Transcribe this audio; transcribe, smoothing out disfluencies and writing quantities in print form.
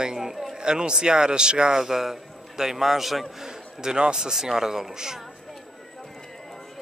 Anunciar a chegada da imagem de Nossa Senhora da Luz.